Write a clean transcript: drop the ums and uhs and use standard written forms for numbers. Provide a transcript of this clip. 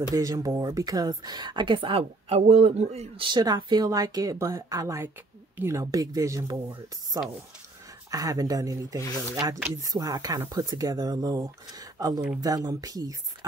A vision board because I guess I will, should I feel like it, but I like, you know, big vision boards. So I haven't done anything really. That's why I kind of put together a little vellum piece.